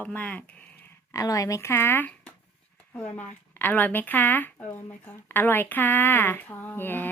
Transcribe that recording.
มาก อร่อยไหมคะ อร่อยไหม อร่อยไหมคะ อร่อยไหมคะ อร่อยค่ะ อร่อยค่ะ Yeah.